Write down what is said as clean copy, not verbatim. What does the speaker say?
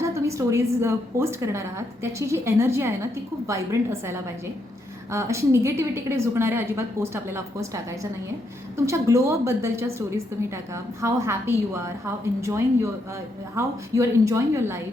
तुम्ही stories post करणार आहात, त्याची जी एनर्जी आहे ना, ती खूप वायब्रंट असायला पाहिजे. अशी निगेटिव्हिटीकडे झुकणाऱ्या अजिबात पोस्ट आपल्याला ऑफकोर्स टाकायच्या नाही आहे. तुमच्या ग्लो अपबद्दलच्या स्टोरीज तुम्ही टाका, how happy you are, how you are enjoying your life.